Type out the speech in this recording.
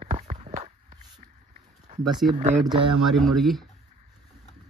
बस ये बैठ जाए हमारी मुर्गी।